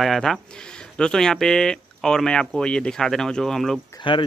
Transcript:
आया था दोस्तों यहाँ पे। और मैं आपको ये दिखा दे रहा हूँ जो हम लोग घर।